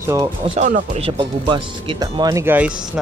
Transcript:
So, unsaon nako ni siya paghubas? Kita mo ani, guys, na.